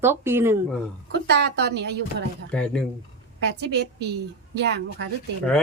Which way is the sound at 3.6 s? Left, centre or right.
Right.